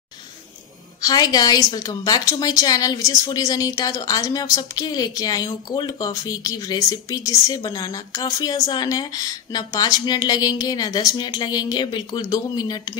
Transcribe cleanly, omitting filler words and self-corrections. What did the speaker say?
Hi guys, welcome back to my channel which is foodies Anita. तो आज मैं आप सबके लिए लेके आई हूँ कोल्ड कॉफ़ी की रेसिपी, जिसे बनाना काफ़ी आसान है। ना 5 मिनट लगेंगे ना 10 मिनट लगेंगे, बिल्कुल 2 मिनट में।